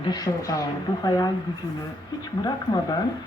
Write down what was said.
Düşüncesini, bu hayal gücünü hiç bırakmadan.